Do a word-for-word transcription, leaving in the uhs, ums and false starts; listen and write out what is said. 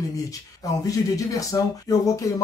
limite. É um vídeo de diversão e eu vou queimar.